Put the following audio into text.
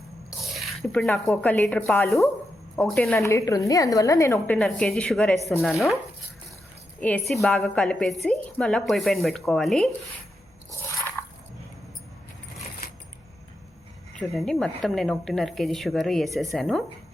ఇప్పుడు నాకు 1 లీటర్ పాలు 1.5 లీటర్ ఉంది, అందువల్ల నేను 1.5 కేజీ షుగర్ వేస్తున్నాను. వేసి బాగా కలిపేసి మళ్ళీ పొయ్యి పైన పెట్టుకోవాలి. చూడండి, మొత్తం నేను 1.5 కేజీ షుగర్ వేసేసాను.